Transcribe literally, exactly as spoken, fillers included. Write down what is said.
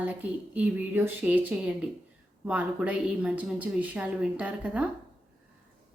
వాళ్ళకి ఈ video share చేయండి. వాళ్ళు కూడా ఈ మంచి మంచి విషయాలు వింటారు కదా.